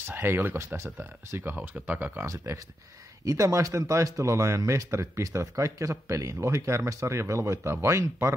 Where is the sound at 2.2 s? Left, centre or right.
Right.